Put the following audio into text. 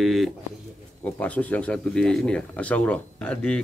Kopassus, yang satu di ini ya, Asauro. Di